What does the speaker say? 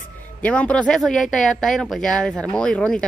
Lleva un proceso y ahí está ya Tyron, pues ya desarmó y Ronnie también.